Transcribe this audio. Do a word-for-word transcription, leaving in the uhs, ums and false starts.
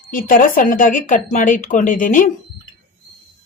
ಈ ಥರ ಸಣ್ಣದಾಗಿ ಕಟ್ ಮಾಡಿ ಇಟ್ಕೊಂಡಿದ್ದೀನಿ.